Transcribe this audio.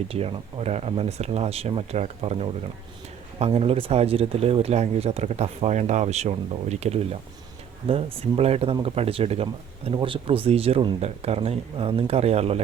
ചെയ്യണം. മനസ്സിലുള്ള ആശയം മറ്റൊരാൾക്ക് പറഞ്ഞു കൊടുക്കണം. അപ്പം അങ്ങനെയുള്ളൊരു സാഹചര്യത്തിൽ ഒരു ലാംഗ്വേജ് അത്രയ്ക്ക് ടഫാകേണ്ട ആവശ്യമുണ്ടോ? ഒരിക്കലുമില്ല. അത് സിമ്പിളായിട്ട് നമുക്ക് പഠിച്ചെടുക്കാം. അതിന് കുറച്ച് പ്രൊസീജിയറുണ്ട്. കാരണം നിങ്ങൾക്കറിയാമല്ലോ.